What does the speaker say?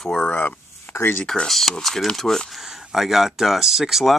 For Crazy Chris. So let's get into it. I got 6 left.